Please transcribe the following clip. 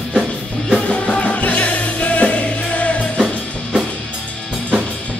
You're not dead, baby.